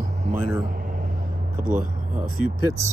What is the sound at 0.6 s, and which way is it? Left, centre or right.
Vehicle, right.